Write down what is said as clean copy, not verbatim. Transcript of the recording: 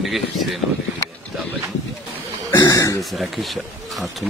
Naga heli jireen waa naga helayaan haddii Alla idmo. Saraakiisha Khaatumo.